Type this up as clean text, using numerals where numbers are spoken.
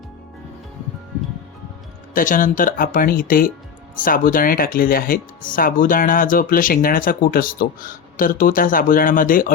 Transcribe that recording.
त्याच्यानंतर आपण इथे साबुदाणे टाकलेले आहेत. साबुदाणा जो आपला शेंगदाण्याचा कूट असतो तर तो त्या साबुदाण्यामध्ये.